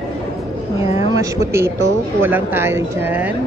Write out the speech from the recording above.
Yan, mashed potato. Kuha lang tayo dyan.